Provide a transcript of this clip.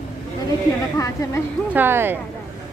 ไม่ได้เขียนราคาใช่ไหม ใช่